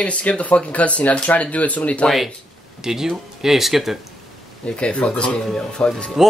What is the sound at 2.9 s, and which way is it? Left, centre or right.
Speech, centre.